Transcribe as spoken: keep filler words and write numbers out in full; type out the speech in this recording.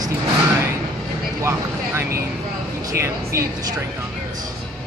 Y wok. I mean, you can't beat the strength on this.